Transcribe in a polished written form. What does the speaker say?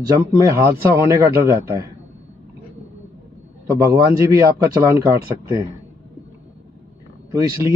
Jump में हादसा होने का डर रहता है, तो भगवान जी भी आपका चालान काट सकते हैं। तो इसलिए।